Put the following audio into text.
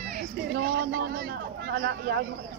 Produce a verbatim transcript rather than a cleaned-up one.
No, no, no, no. Naala, iyag mo.